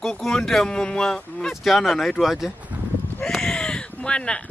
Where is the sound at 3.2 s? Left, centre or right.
Centre.